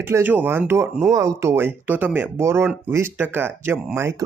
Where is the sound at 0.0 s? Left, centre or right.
Centre.